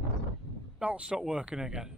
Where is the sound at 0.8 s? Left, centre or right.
Right.